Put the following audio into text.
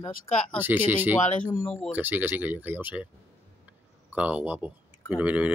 Veus que queda igual, és un núvol. Que sí, que sí, que ja ho sé. Que guapo. Mira, mira, mira.